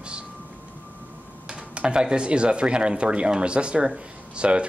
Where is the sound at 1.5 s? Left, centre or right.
Centre.